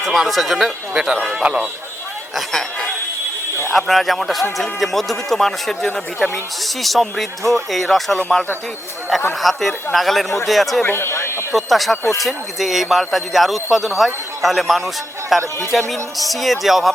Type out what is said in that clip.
মানুষের জন্য বেটার হবে, ভালো হবে। আপনারা যেমনটা শুনছিলেন যে মধ্যবিত্ত মানুষের জন্য ভিটামিন সি সমৃদ্ধ এই রসালো মালটাটি এখন হাতের নাগালের মধ্যে আছে এবং প্রত্যাশা করছেন যে এই মালটা যদি আরও উৎপাদন হয় তাহলে মানুষ তার ভিটামিন সি এর যে অভাব।